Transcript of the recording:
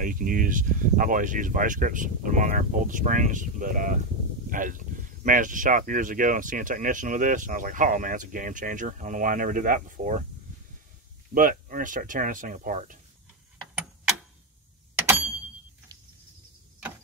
You can use, I've always used vice grips, put them on there and pulled the springs, but I managed to shop years ago and see a technician with this, and I was like, oh man, that's a game changer. I don't know why I never did that before. But we're gonna start tearing this thing apart.